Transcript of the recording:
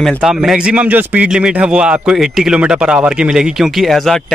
मिलता। मैक्सिमम जो speed limit है वो आपको 80 kilometre per hour की मिलेगी, क्योंकि एज अ